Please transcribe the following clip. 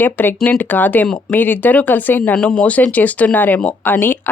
Pregnant కాదేమో, మీరిద్దరూ కలిసి నన్ను మోసం చేస్తున్నారేమో అని.